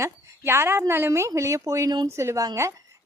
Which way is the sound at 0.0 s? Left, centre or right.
Right.